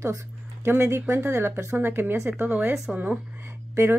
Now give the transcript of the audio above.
Yo me di cuenta de la persona que me hace todo eso, ¿no? Pero